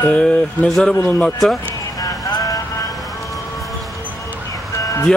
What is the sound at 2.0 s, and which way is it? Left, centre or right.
Vehicle, left.